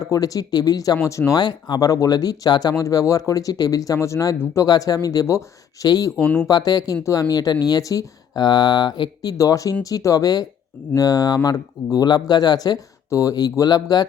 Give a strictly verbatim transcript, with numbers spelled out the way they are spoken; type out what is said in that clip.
করেছি, টেবিল চামচ নয়, আবারও বলে দিই, চা চামচ ব্যবহার করেছি, টেবিল চামচ নয়। দুটো গাছে আমি দেব, সেই অনুপাতে কিন্তু আমি এটা নিয়েছি। একটি দশ ইঞ্চি টবে আমার গোলাপ গাছ আছে, তো এই গোলাপ গাছ।